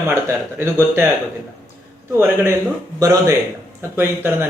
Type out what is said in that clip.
ಮಾಡ್ತಾ ಇರ್ತಾರೆ, ಇದು ಗೊತ್ತೇ ಆಗೋದಿಲ್ಲ, ಅಥವಾ ಹೊರಗಡೆ ಎಲ್ಲೂ ಬರೋದೇ ಇಲ್ಲ, ಅಥವಾ ಈ ಥರ ನಾನು.